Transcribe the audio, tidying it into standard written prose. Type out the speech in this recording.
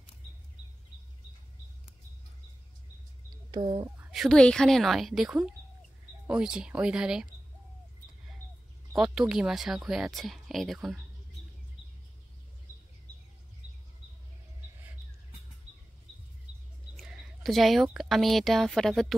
তো শুধু এইখানে নয়, দেখুন ওই যে ওই ধারে কত গিমা শাক হয়ে আছে, এই দেখুন। তো যাই হোক, আমি এটা ফটাফট।